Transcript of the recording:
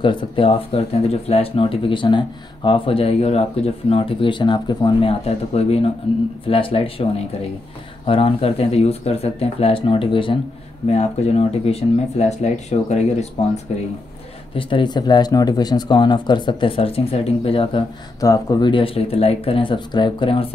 कर सकते हैं। ऑफ करते हैं तो जो फ्लैश नोटिफिकेशन है ऑफ हो जाएगी और आपके जो नोटिफिकेशन आपके फ़ोन में आता है तो कोई भी flash light show नहीं करेगी। और ऑन करते हैं तो यूज़ कर सकते हैं फ्लैश नोटिफिकेशन में, आपके जो नोटिफिकेशन में flash light show करेगी और रिस्पॉन्स करेगी। तो इस तरीके से फ्लैश नोटिफिकेशंस को ऑन ऑफ कर सकते हैं सर्चिंग सेटिंग पे जाकर। तो आपको वीडियो अच्छी लगी तो लाइक करें, सब्सक्राइब करें और।